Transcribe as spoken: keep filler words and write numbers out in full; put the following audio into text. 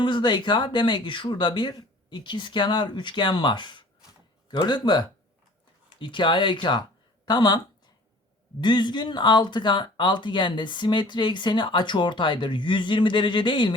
Kırmızı da iki A. Demek ki şurada bir ikizkenar üçgen var. Gördük mü? iki A'ya iki A. Tamam. Düzgün altıgen, altıgende simetri ekseni açıortaydır. yüz yirmi derece değil mi?